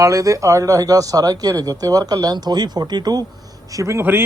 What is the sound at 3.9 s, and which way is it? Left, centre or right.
Speech, right.